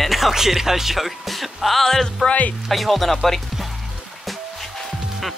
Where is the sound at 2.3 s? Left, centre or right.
Left.